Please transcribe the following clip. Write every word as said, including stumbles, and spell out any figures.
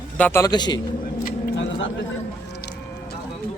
दाताला कशी?